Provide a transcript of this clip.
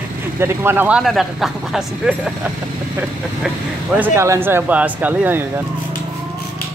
Jadi kemana-mana dah ke kapas. Pokoknya sekalian saya bahas kalian gitu kan.